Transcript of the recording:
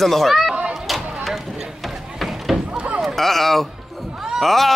On the heart. Uh-oh. Uh-oh.